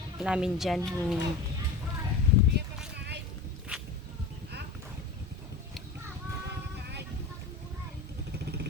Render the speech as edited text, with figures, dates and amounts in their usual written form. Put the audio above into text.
Namin dyan.